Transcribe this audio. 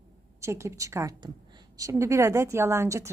Çekip çıkarttım. Şimdi bir adet yalancı.